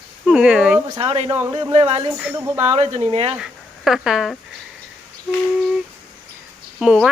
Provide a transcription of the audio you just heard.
โอ้ ผู้สาวได้น้องลืมเลยว่า ลืมผู้บ่าวเลยตัวนี้แหม มื้อว